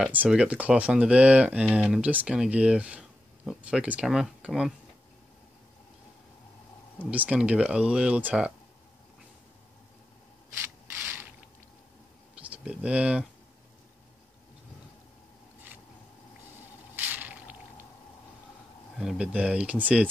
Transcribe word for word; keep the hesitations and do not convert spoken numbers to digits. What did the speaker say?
Right, so we got the cloth under there, and I'm just gonna give, oh, focus camera, come on. I'm just gonna give it a little tap. Just a bit there, and a bit there. You can see it's